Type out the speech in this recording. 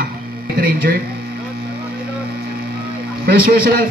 Ranger. First personal.